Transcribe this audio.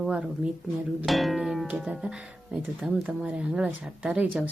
વારો. મિતને રુદ્ર મને એમ કહેતા હતા, મેં તો તમે તમારે આંગળા ચાટતા રહી જાઓ.